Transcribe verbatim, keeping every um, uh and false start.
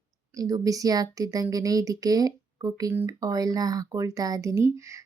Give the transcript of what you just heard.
ಇದು ಬಿಸಿ ಆಗ್ತಿದ್ದಂಗೆ ಇದಕ್ಕೆ ಕುಕ್ಕಿಂಗ್ ಆಯಿಲ್ನ ಹಾಕ್ಕೊಳ್ತಾ ಇದ್ದೀನಿ.